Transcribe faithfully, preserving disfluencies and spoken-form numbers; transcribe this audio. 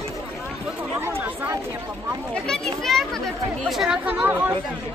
To pa imamo nazadnje, pa imamo. Ja, kaj nisi rekel, da če? Pa še na kanal osem.